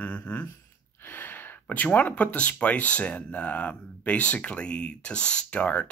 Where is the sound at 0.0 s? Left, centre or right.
Left.